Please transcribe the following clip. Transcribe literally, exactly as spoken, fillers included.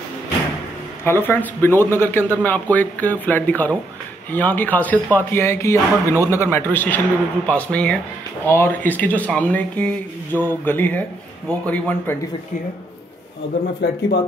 Hello friends, Vinod नगर के अंदर मैं आपको एक फ्लैट दिखा रहा हूँ। यहाँ की खासियत बात यह है कि यहाँ पर विनोद नगर मेट्रो स्टेशन भी बिल्कुल पास में ही है और इसके जो सामने की जो गली है वो करीबन ट्वेंटी फीट की है। अगर मैं फ्लैट की बात